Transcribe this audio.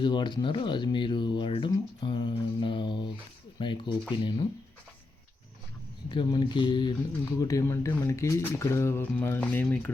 వాడుతున్నారో అది మీరు వాడడం నా యొక్క ఒపీనియను. ఇంకా మనకి ఇంకొకటి ఏమంటే మనకి ఇక్కడ మేము ఇక్కడ.